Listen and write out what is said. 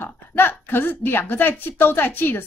好，那可是两个在记都在记的。